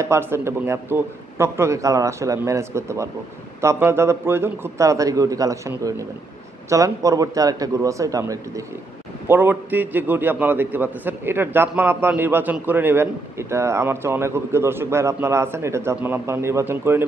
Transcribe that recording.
Percent এবং এত টকটকে কালার আসলে আমি ম্যানেজ করতে পারবো। তো আপনারা যাদের প্রয়োজন খুব তাড়াতাড়ি গরুটি কালেকশন করে নেবেন। চলেন পরবর্তী আরেকটা গরু আছে, এটা আমরা একটু দেখি। পরবর্তী যে গরুটি আপনারা দেখতে পাচ্ছেন, এটার জাতমান আপনারা নির্বাচন করে নেবেন। এটা আমার চেয়ে অনেক অভিজ্ঞ দর্শক ভাইয়েরা আপনারা আছেন, এটার জাতমান আপনারা নির্বাচন করে নেবেন।